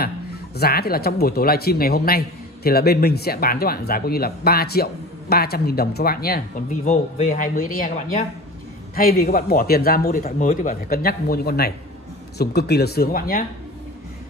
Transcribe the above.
Giá thì là trong buổi tối livestream ngày hôm nay thì là bên mình sẽ bán cho bạn giá coi như là 3.300.000 đồng cho bạn nhé. Còn Vivo V20 SE các bạn nhé. Thay vì các bạn bỏ tiền ra mua điện thoại mới thì bạn phải cân nhắc mua những con này, dùng cực kỳ là sướng các bạn nhé.